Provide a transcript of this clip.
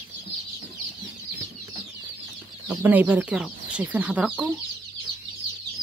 ربنا يبارك يا رب. شايفين حضراتكم؟